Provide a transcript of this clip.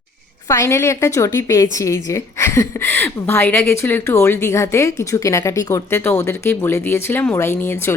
Finally একটা চটি পেয়েছি। এই যে ভাইরা গেছিলো একটু ওল্ড দীঘাতে কিছু কেনাকাটি করতে, তো ওদেরকেই বলে দিয়েছিলাম, ওরাই নিয়ে চলে।